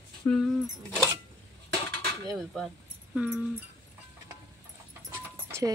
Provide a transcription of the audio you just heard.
ம். வேவுது பாரு. ம். சரி.